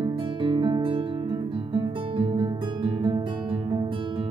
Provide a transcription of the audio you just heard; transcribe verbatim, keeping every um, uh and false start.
(no speech)